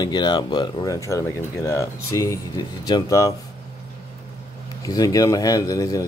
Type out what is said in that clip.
Get out, but we're gonna try to make him get out. See, he jumped off. He's gonna get on my hands and he's gonna.